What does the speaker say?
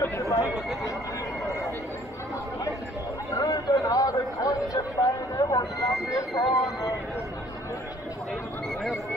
Löwen haben kurze Beine und lange Ohren.